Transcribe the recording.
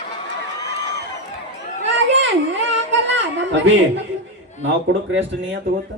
ಹಾಗೆ ಹಂಗಲ್ಲ ನಮ್ಮ ಅಭಿ, ನಾವು ಕೊಡೋ ಕ್ರೇಸ್ಟ್ ನೀ ತಗೋತ.